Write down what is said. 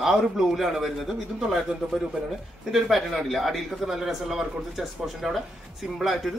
ആ ഒരു ബ്ലൂവിലാണ് വരുന്നത്. ഇതും 999 രൂപയാണ്. ഇതിന്റെ ഒരു പാറ്റേൺ ആണില്ല. അടിയിലേക്കൊക്കെ നല്ല രസമുള്ള വർക്ക് കൊടുത്ത് ചെസ്റ്റ് പോർഷന്റെ അവിടെ സിമ്പിൾ ആയിട്ടൊരു